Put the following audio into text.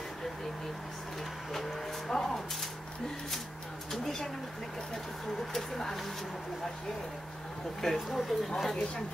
That they made mistake there. Oo. Hindi siya natutulog kasi maagang kumukuha siya eh. Okay. Maaga siyang.